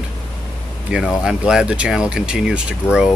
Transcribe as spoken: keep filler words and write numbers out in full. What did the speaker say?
you know, I'm glad the channel continues to grow.